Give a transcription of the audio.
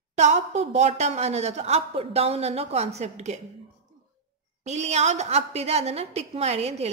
Top bottom ಅನ್ನೋದು ಅಥವಾ up down ಅನ್ನೋ ಕಾನ್ಸೆಪ್ಟ್ಗೆ. ಇಲ್ಲಿ ಯಾವ್ದು ಅಪ್ ಇದೆ ಅದನ್ನು ಟಿಕ್ ಮಾಡಿ ಅಂತ ಹೇಳಿ.